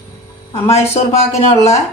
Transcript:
Mysore പാക്കിനുള്ള